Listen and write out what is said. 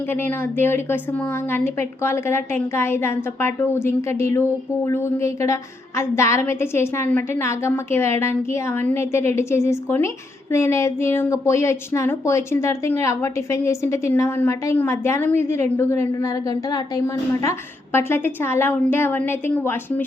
ఇంకా నేను దేవుడి కోసము అన్నీ పెట్టుకోవాలి కదా, టెంకాయ, దాంతోపాటు జింకడ్డీలు, పూలు, ఇంకా ఇక్కడ అది దారం అయితే చేసిన అనమాట నాగమ్మకి వేయడానికి. అవన్నీ అయితే రెడీ చేసేసుకొని నేను ఇంకా పోయి వచ్చినాను. పోయి వచ్చిన తర్వాత ఇంకా అవ్వ టిఫిన్ చేసింటే తిన్నాం అనమాట. ఇంక మధ్యాహ్నం ఇది 2-2.5 గంటలు ఆ టైం అనమాట. బట్టలు అయితే చాలా ఉండే, అవన్నీ అయితే ఇంక వాషింగ్.